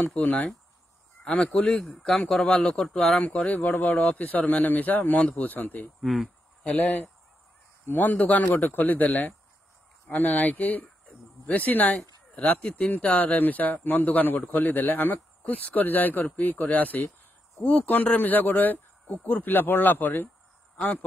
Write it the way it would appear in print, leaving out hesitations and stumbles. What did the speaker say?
ପିଉ ନାହିଁ। ଆମେ କୁଲି କାମ କରବା ଲୋକଠୁ ଆରମ୍ଭ କରି ବଡ଼ ବଡ଼ ଅଫିସର ମାନେ ମିଶା ମଦ ପିଉଛନ୍ତି। ହେଲେ ମଦ ଦୁକାନ ଗୋଟେ ଖୋଲିଦେଲେ ଆମେ ନାଇକି ବେଶୀ ନାଇଁ, ରାତି 3ଟାରେ ମିଶା ମଦ ଦୁକାନ ଗୋଟେ ଖୋଲିଦେଲେ ଆମେ ଖୁସ୍ କରି ଯାଇକରି ପିଇ କରି ଆସି କୁ କଣରେ ମିଶା ଗୋଟେ କୁକୁର ପିଲା ପଡ଼ିଲା ପରି ଆମେ।